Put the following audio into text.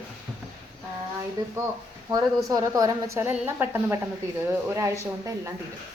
ഇതിപ്പോൾ ഓരോ ദിവസം ഓരോ തോരൻ വെച്ചാൽ എല്ലാം പെട്ടെന്ന് പെട്ടെന്ന് തീരും. ഒരാഴ്ച കൊണ്ട് എല്ലാം തീരും.